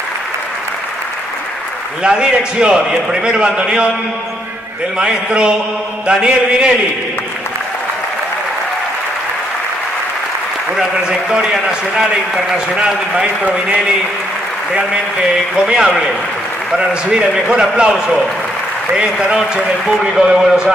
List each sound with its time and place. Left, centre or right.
2.0 s a man's voice: centre
4.9 s a man's voice: centre
10.8 s a man's voice: centre
15.6 s a man's voice: centre